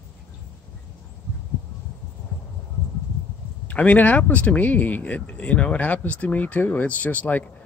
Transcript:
I mean, it happens to me. It happens to me too. It's just like,